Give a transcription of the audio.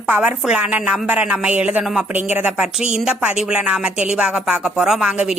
பவர்ஃபுல்லான நம்பரை நம்ம எழுதணும் அப்படிங்கிறத பற்றி இந்த பதிவுல நாம தெளிவாக பார்க்க போறோம். வாங்க.